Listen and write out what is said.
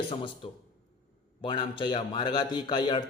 समजतो, पण आमच्या या मार्गातही काही.